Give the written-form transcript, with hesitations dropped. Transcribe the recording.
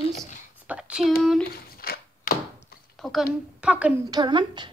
Splatoon. Pokkén Tournament.